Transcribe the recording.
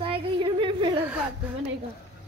आएगा, ये भी मेरा पार्ट बनेगा।